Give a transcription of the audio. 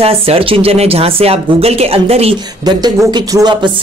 Search engine है जहां से आप गूगल के अंदर ही डकडकगो के थ्रू आप।